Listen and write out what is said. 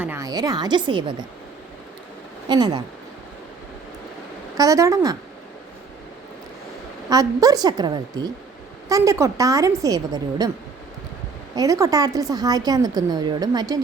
രാജസേവകൻ എന്നതാണ്. കഥ തുടങ്ങാം. അക്ബർ ചക്രവർത്തി തന്റെ കൊട്ടാരം സേവകരോടും, അതായത് കൊട്ടാരത്തിൽ സഹായിക്കാൻ നിൽക്കുന്നവരോടും മറ്റും.